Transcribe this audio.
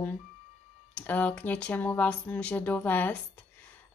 K něčemu vás může dovést.